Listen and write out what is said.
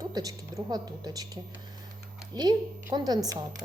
Туточки, друга туточки. І конденсатор.